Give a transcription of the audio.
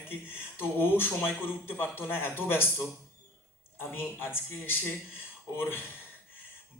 কি, তো ও সময় করে উঠতে পারতো না, এত ব্যস্ত। আমি আজকে এসে ওর।